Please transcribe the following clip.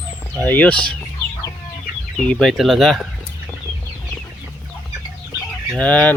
Ayos. Tibay talaga. Yan.